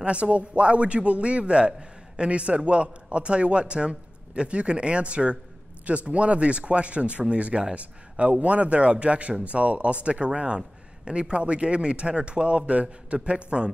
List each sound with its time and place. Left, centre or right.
0.0 s a man's voice: right